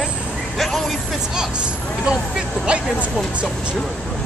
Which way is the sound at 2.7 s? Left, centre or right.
Right.